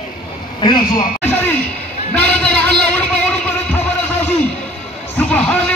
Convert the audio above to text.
Ina zuwa. Shari na rantsa da Allah, wurin ba wurin gwanin ta bana zazu. Subhana.